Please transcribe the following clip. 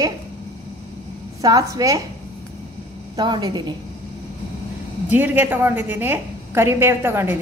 ಸಾಸಿವೆ ತೊಗೊಂಡಿದ್ದೀನಿ, ಜೀರಿಗೆ ತೊಗೊಂಡಿದ್ದೀನಿ, ಕರಿಬೇವು ತೊಗೊಂಡಿದ್ದೀನಿ.